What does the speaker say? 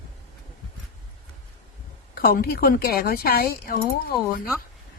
ของที่คนแก่เขาใช้ โอ้เนาะ